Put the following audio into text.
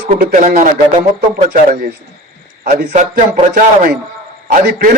చేసుకుంటూ తెలంగాణ గడ్డ మొత్తం ప్రచారం చేసింది. అది సత్యం ప్రచారమైంది. అది పెను.